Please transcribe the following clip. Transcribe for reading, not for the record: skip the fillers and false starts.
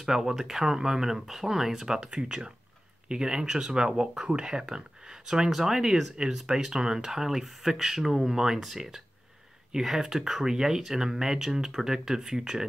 About what the current moment implies about the future. You get anxious about what could happen. So anxiety is based on an entirely fictional mindset. You have to create an imagined, predicted future.